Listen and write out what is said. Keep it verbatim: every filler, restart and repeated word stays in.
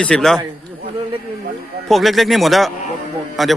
สิบแล้ว พวกเล็กๆนี่หมดแล้ว อ่ะเดี๋ยว